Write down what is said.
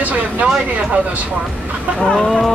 We have no idea how those form. Oh.